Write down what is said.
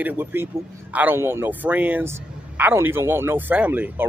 With people. I don't want no friends. I don't even want no family.